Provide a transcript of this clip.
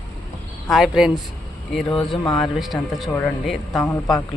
Hi friends, ఈరోజు మా harvest అంతా చూడండి. తమలపాకులు.